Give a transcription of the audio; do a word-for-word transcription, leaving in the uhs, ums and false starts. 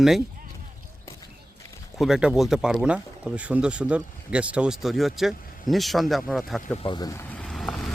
নেই, খুব একটা বলতে পারবো না, তবে সুন্দর সুন্দর গেস্ট হাউস তৈরি হচ্ছে, নিঃসন্দেহে আপনারা থাকতে পারবেন।